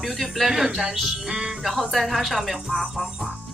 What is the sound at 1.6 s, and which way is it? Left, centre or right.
Speech, centre.